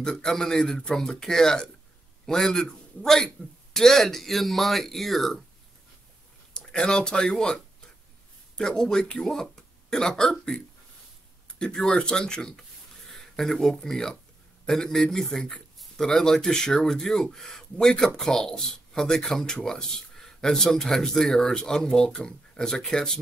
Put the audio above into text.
That emanated from the cat landed right dead in my ear. And I'll tell you what, that will wake you up in a heartbeat if you are sentient. And it woke me up. And it made me think that I'd like to share with you wake-up calls, how they come to us. And sometimes they are as unwelcome as a cat's